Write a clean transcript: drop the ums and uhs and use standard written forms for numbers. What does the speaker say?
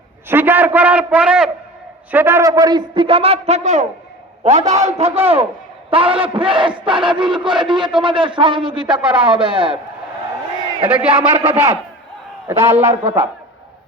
স্বীকার করার পরে সেটার উপর ইস্তিকামাত থাকো, অটল থাকো, তাহলে ফেরেশতা নাজিল করে দিয়ে তোমাদের সহযোগিতা করা হবে। এটা কি আমার কথা? এটা আল্লাহর কথা।